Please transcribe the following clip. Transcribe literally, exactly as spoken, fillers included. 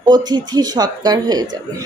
অতিথি সৎকার হয়ে যাবে।